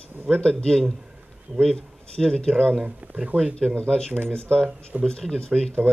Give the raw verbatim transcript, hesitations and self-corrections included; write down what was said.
В этот день вы все ветераны приходите на значимые места, чтобы встретить своих товарищей.